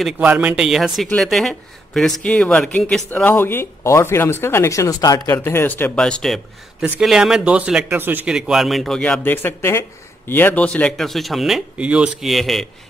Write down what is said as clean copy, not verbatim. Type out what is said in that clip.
Requirement है यह सीख लेते हैं, फिर इसकी वर्किंग किस तरह होगी और फिर हम इसका कनेक्शन स्टार्ट करते हैं step by step. तो इसके लिए हमें दो सिलेक्टर स्विच की रिक्वायरमेंट होगी। आप देख सकते हैं यह दो सिलेक्टर स्विच हमने यूज़ किए हैं।